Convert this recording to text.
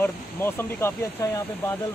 और मौसम भी काफ़ी अच्छा है, यहाँ पे बादल।